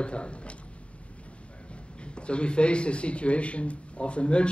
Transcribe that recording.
So we face a situation of emergency.